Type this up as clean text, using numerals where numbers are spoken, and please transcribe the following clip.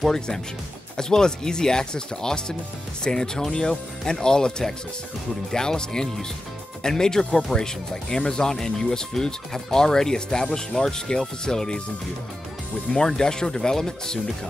Exemption, as well as easy access to Austin, San Antonio, and all of Texas, including Dallas and Houston. And major corporations like Amazon and US Foods have already established large-scale facilities in Buda, with more industrial development soon to come.